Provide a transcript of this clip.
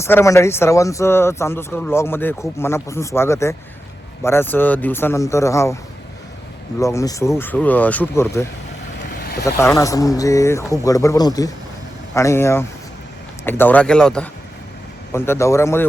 नमस्कार मंडळी, सर्वांचं चांदोस्कर ब्लॉगमध्ये खूप मनापासून स्वागत आहे. बऱ्याच दिवसानंतर हा ब्लॉग मी शूट करतो आहे. त्याचं कारण असं म्हणजे खूप गडबड पण होती आणि एक दौरा केला होता, पण त्या दौऱ्यामध्ये.